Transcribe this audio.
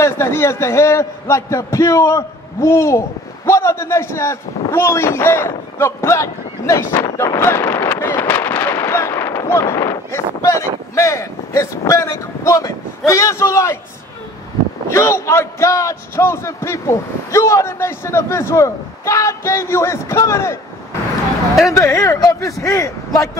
That he has the hair like the pure wool. What other nation has woolly hair? The black nation, the black man, the black woman, Hispanic man, Hispanic woman. The Israelites. You are God's chosen people. You are the nation of Israel. God gave you his covenant. And the hair of his head like the